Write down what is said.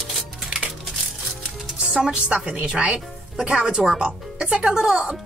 So much stuff in these, right? Look how adorable. It's like a little